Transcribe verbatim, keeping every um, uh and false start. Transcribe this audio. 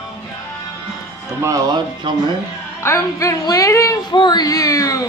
Am I allowed to come in? I've been waiting for you.